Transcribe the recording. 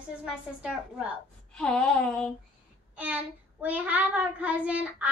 This is my sister Rose. Hey. And we have our cousin.